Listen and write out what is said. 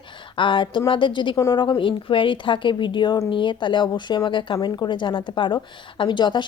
আর তোমাদের যদি কোনো রকম ইনকোয়ারি থাকে ভিডিও নিয়ে, তাহলে অবশ্যই আমাকে কমেন্ট করে জানাতে পারো। আমি যথা